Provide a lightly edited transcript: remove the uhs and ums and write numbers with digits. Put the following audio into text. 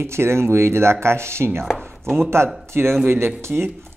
Tirando ele da caixinha, ó. Vamos tá tirando ele aqui.